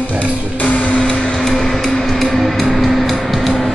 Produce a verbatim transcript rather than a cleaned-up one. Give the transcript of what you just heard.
Bastard.